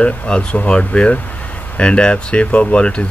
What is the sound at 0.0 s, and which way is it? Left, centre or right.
Speech, left.